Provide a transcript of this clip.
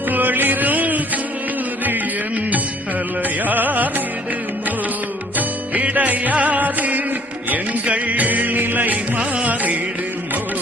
ஒளிரும் சூரியன் அலையாறிடுமோ? கிடையாது எங்கள் நிலை மாறிடுமோ?